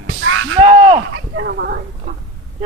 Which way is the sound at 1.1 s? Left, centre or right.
Right.